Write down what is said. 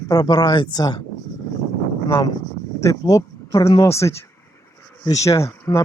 Пробирається, нам тепло приносить. І ще на